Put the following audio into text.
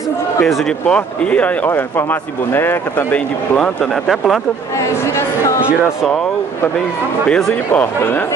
Peso de porta e olha, em formato de boneca, também de planta, né? Até planta. É, girassol. Girassol, também peso de porta, né?